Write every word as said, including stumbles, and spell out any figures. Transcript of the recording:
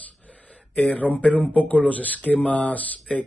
Eh, romper un poco los esquemas eh,